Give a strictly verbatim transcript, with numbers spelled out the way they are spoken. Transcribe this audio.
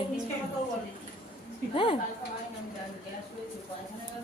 হ্যাঁ।